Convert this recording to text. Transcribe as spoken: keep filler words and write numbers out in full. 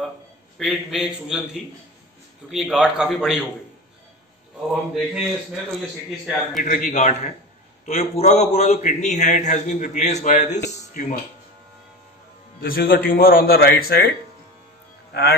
पेट में एक सूजन थी क्योंकि ये गांठ काफ़ी बड़ी हो गई। तो अब हम देखें इसमें तो ये CT scan metre की गांठ है, तो ये पूरा का पूरा जो किडनी है it has been replaced by this tumour. This is the tumour on the right side and.